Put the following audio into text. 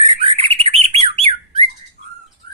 (no speech)